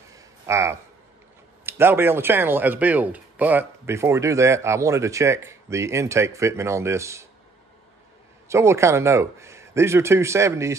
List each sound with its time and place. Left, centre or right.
0.1 s a sound: centre
1.7 s speech: centre
8.5 s speech: centre